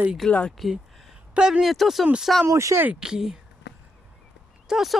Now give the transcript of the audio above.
Iglaki. Pewnie to są samosiejki. To są.